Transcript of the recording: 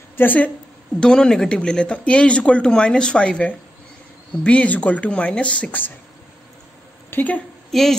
जैसे दोनों नेगेटिव ले लेता हूँ, a is equal to -5 है, b is equal to -6 है, ठीक है। A is